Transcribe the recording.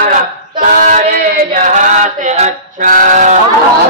सारे जहां से अच्छा।